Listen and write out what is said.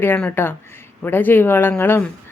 ആണ് കേട്ടോ. ഇവിടെ ജൈവവളങ്ങളും.